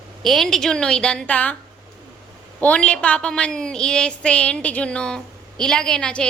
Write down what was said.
ఏంటి జున్ను ఇదంతా? పోన్లే పాపం అని ఇదేస్తే ఏంటి జున్ను ఇలాగేనా?